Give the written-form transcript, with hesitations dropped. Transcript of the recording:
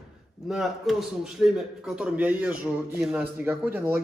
На кроссовом шлеме, в котором я езжу и на снегоходе, аналогично.